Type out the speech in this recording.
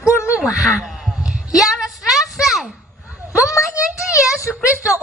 No wɔ ha. Yɛresrɛ sɛ momma yɛngye Yesu Kristo.